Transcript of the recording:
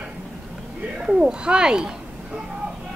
Oh, hi.